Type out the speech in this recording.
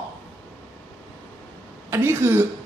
อันนี้คือ